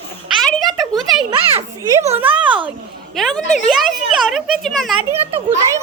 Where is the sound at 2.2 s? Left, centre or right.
Centre.